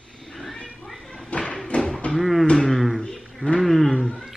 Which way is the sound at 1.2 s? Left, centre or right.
Left.